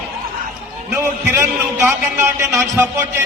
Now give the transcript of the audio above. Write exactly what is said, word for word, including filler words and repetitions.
నువ్వు కిరణ్, నువ్వు కాకన్నా అంటే నాకు సపోర్ట్.